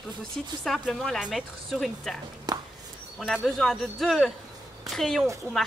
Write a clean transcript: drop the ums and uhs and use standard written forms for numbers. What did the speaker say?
On peut aussi tout simplement la mettre sur une table. On a besoin de deux crayons ou